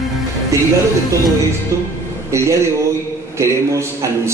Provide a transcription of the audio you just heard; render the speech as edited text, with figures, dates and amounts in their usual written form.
Derivado de todo esto, el día de hoy queremos anunciar.